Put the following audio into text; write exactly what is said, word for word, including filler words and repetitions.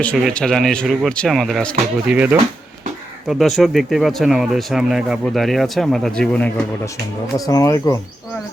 শুভেচ্ছা জানিয়ে শুরু করছি আমাদের আজকের প্রতিবেদন। তো দর্শক, দেখতে পাচ্ছেন আমাদের সামনে এক আপু দাঁড়িয়ে আছে, আমরা তার জীবনের গল্পটা শুনবো। আসসালামু আলাইকুম।